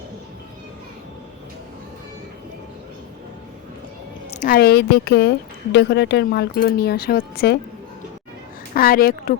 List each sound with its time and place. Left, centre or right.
4.4 s speech: left
8.7 s speech: left